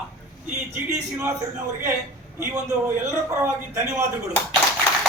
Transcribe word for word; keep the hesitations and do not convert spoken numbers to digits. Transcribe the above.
ಈ G D ಶ್ರೀನಿವಾಸನವರಿಗೆ ಈ ಒಂದು ಎಲ್ಲರ ಪರವಾಗಿ ಧನ್ಯವಾದಗಳು.